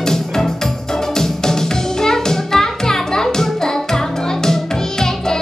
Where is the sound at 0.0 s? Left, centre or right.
Centre.